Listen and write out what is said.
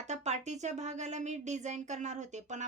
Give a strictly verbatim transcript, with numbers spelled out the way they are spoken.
आता पाठीच्या भागाला मी डिझाईन करणार होते, पण.